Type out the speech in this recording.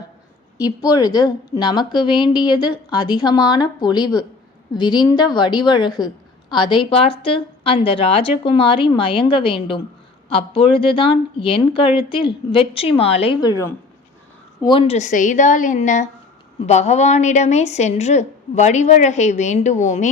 இப்பொழுது நமக்கு வேண்டியது அதிகமான பொலிவு, விரிந்த வடிவழகு. அதைப் பார்த்து அந்த ராஜகுமாரி மயங்க வேண்டும். அப்பொழுதுதான் என் கழுத்தில் வெற்றி மாலை விழும். ஒன்று செய்தால் என்ன? பகவானிடமே சென்று வடிவழகை வேண்டுவோமே.